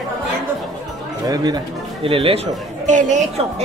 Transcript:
A ver, mira, el helecho. Helecho.